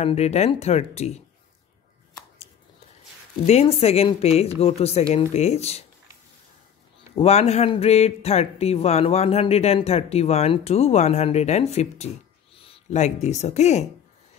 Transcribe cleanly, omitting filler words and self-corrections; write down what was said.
130. Then second page, go to second page. 131, 131 to 150, like this, okay.